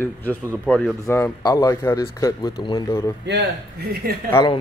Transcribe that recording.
It just was a part of your design. I like how this cut with the window though. Yeah. I don't